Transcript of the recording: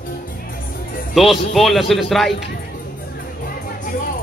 Dos bolas, un strike.